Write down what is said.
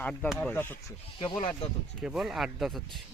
8 দাঁত বয়স। 8 দাঁত হচ্ছে, কেবল 8 দাঁত হচ্ছে। কেবল 8 দাঁত হচ্ছে।